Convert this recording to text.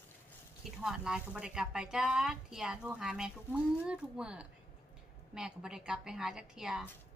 คิดฮอดหลายก็บ่ได้กลับไปจักเที่ยโทรหาแม่ทุกมื้อทุกมื้อ แม่ก็บ่ได้กลับไปหาจักเที่ย